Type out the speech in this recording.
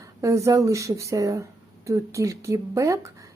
Залишився тут тільки бек.